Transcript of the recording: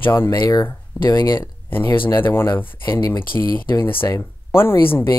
John Mayer doing it, and here's another one of Andy McKee doing the same. One reason being